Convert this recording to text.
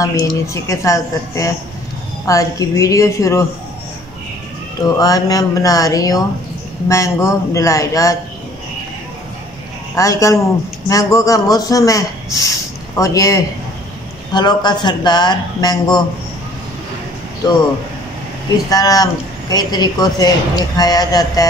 आमीन। इसी के साथ करते हैं आज की वीडियो शुरू। तो आज मैं बना रही हूँ मैंगो डिलाइट। आजकल मैंगो का मौसम है और ये फलों का सरदार मैंगो, तो किस तरह कई तरीक़ों से ये खाया जाता है।